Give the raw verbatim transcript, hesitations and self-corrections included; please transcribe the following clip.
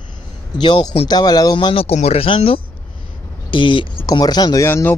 Yo juntaba las dos manos como rezando y como rezando, ya no.